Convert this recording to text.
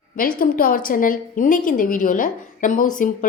Welcome to our channel. இன்றைக்கி இந்த வீடியோவில் ரொம்பவும் சிம்பிளாக